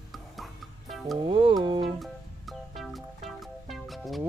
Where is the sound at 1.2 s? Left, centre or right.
Centre.